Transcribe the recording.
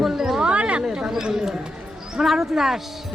বল একটা। আমার আরতি দাস।